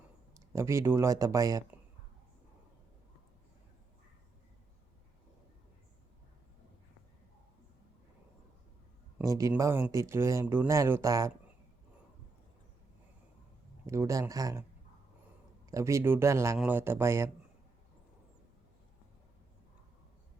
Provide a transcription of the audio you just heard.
แล้วพี่ดูรอยตะไบครับ นี่ดินเบ้ายังติดอยู่เลยดูหน้าดูตา ดูด้านข้างครับ แล้วพี่ดูด้านหลังรอยตะไบครับ